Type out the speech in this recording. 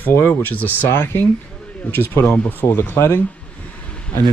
Foil, which is a sarking, which is put on before the cladding, and then